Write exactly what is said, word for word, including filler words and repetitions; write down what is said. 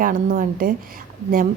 ആണെന്ന് പറഞ്ഞിട്ട് ഞാൻ.